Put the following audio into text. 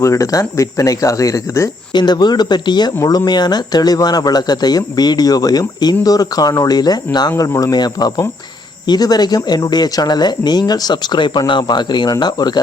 வீடு தான் விற்பனைக்காக இருக்குது. இந்த வீடு பற்றிய முழுமையான தெளிவான விளக்கத்தையும் வீடியோவையும் இந்த ஒரு காணொளியில் நாங்கள் முழுமையாக பார்ப்போம். இதுவரைக்கும் என்னுடைய சேனலை நீங்கள் சப்ஸ்கிரைப் பண்ணால் பார்க்குறீங்கன்னா ஒரு